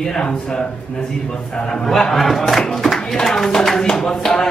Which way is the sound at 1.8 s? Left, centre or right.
Centre.